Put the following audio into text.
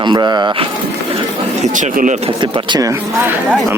আমরা ইচ্ছা করলে আর থাকতে পারছি না।